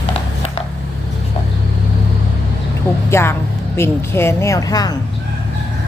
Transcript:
ทุกอย่างเป็นแค่แนวทาง